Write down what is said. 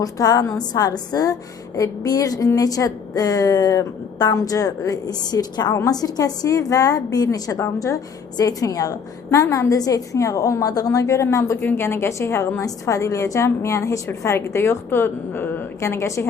Yumurtanın sarısı, bir neçə damcı sirkə, alma sirkəsi və bir neçə damcı zeytun yağı. Mənim əlimdə zeytun yağı olmadığına görə mən bu gün gənə gerçək yağından istifadə eləyəcəm. Yəni heç bir fərqi də yoxdur. Gənə gerçək.